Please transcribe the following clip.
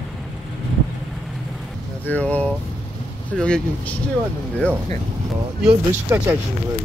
안녕하세요. 여기 취재 왔는데요. 네. 이건 몇 시까지 하시는 거예요?